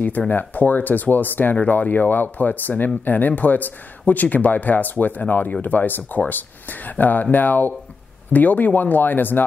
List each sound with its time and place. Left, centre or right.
0.3 s speech: left